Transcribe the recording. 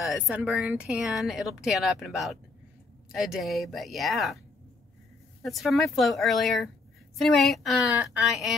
Sunburn tan. It'll tan up in about a day, but yeah. That's from my float earlier. So anyway, I